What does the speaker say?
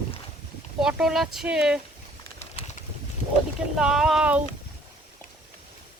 পটল আছে, ওদিকে লাউ।